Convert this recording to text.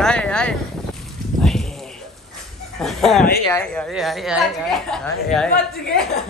हाय हाय हाय हाय हाय हाय हाय। बच गए।